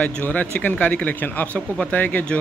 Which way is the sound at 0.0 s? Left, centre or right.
Centre.